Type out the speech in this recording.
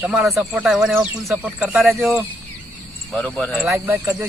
તમારો સપોર્ટ આવ્યો ને એવો ફૂલ સપોર્ટ કરતા રહેજો. બરોબર હે. લાઈક બાઈક કરજો.